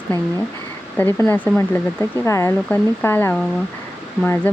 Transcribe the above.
नाही आहे. तरी पण असं म्हटलं जातं की काळ्या लोकांनी का लावावं? माझं.